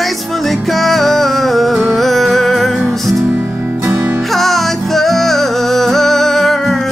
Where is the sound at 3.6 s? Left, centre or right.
Right.